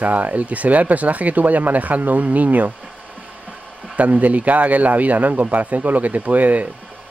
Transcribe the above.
El que se vea el personaje que tú vayas manejando, un niño, tan delicada que es la vida, ¿no? En comparación con lo que te puede.